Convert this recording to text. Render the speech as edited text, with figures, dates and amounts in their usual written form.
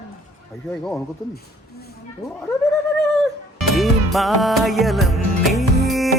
అయ్యో అయ్యో, వణుకుతుంది. ఓ, అరే, అరే, అరే, అరే. ఈ మాయలన్నీ.